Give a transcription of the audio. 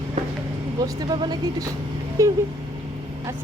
বসতে পারবো নাকি একটু?